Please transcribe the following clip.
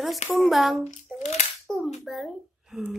Terus kumbang. Kumbang.